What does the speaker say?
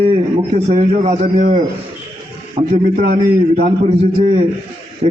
मुख्य संयोजक आदरणीय आमचे मित्र आणि विधान परिषदेचे.